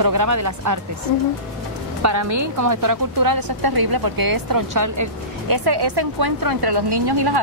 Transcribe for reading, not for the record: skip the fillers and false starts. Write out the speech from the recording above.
Programa de las artes. Para mí, como gestora cultural, eso es terrible porque es tronchar ese encuentro entre los niños y las